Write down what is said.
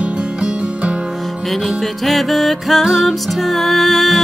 And if it ever comes time.